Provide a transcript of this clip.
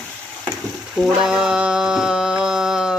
थोड़ा।